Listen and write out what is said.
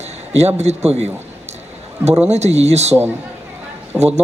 Я б відповів: боронити її сон.